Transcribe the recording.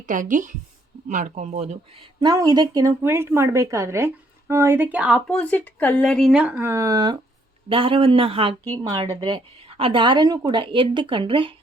ನೀಟಾಗಿ ಮಾಡ್ಕೊಬೋದು. ನಾವು ಇದಕ್ಕೆ ಕ್ವಿಲ್ಟ್ ಮಾಡಬೇಕಾದ್ರೆ ಇದಕ್ಕೆ ಆಪೋಸಿಟ್ ಕಲ್ಲರಿನ ದಾರವನ್ನು ಹಾಕಿ ಮಾಡಿದ್ರೆ ಆ ದಾರನೂ ಕೂಡ ಎದ್ದು ಕಂಡ್ರೆ.